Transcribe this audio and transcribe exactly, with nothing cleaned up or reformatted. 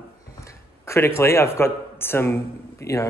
Critically, I've got some, you know,